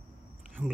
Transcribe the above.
Ang